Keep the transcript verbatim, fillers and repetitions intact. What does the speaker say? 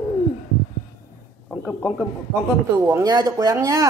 Con cầm con cầm con cầm tự uống nha cho quen nha.